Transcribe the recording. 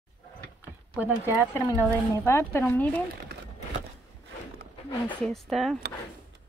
Bueno, ya terminó de nevar, pero miren. Así está.